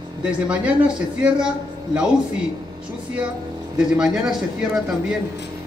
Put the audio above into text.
Desde mañana se cierra la UCI sucia, desde mañana se cierra también.